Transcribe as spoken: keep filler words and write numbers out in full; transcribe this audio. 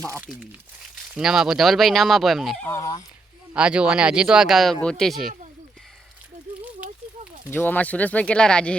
આપી દઈએ. ઇનામ આપો ધવલભાઈ, ઇનામ આપો એમને. હા હા. આ જો, અને હજી તો આ ગા- ગોતે છે. જો, અમારા સુરેશભાઈ કેટલા રાજી.